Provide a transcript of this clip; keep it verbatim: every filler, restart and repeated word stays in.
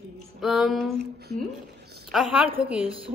Um, hmm? I had cookies.